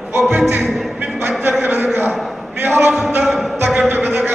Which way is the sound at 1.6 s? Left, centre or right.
Right.